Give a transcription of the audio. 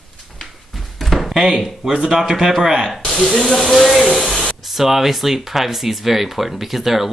Hey, where's the Dr. Pepper at? It's in the fridge! So obviously, privacy is very important because there are a